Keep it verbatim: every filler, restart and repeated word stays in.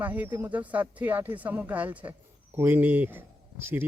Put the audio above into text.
માહિતી મુજબ સાતથી આઠ ઇસમો ઘાયલ છે. કોઈની સિરિયસ.